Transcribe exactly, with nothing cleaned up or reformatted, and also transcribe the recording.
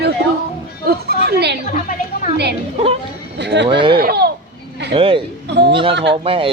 เน่น เน่น โอ้ย เฮ้ย มีหน้าท้องแม่.